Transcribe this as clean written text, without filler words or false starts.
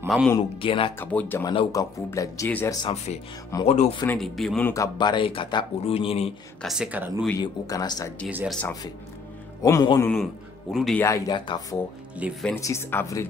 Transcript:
Maa minnu gɛnna ka bɔ jamanaw kan k'u bila désert sanfɛ, mɔgɔ dɔw fɛnɛ de bɛ yen minnu ka baara ye ka taa olu ɲini ka se ka na n'u ye, u kana sa désert sanfɛ. O mɔgɔ ninnu, olu de y'a yira k'a fɔ le 26 avril.